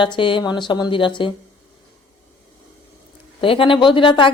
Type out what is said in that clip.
আছে, মনসা মন্দির আছে। তো এখানে বৌদিরা তো।